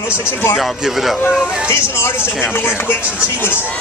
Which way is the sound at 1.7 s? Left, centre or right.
Left.